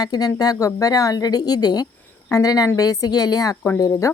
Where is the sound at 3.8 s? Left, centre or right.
Left.